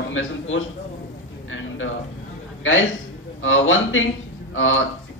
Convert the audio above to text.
Automation post. And guys, one thing,